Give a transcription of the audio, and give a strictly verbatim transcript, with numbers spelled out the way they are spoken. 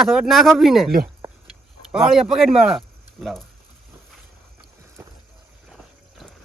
સોટ નાખો પીને. લ્યો. પાવળિયા પકડ માળા. લાવો.